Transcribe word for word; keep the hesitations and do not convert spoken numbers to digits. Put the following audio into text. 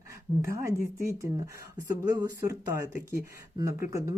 Да, дійсно, особливо сорта такі, наприклад,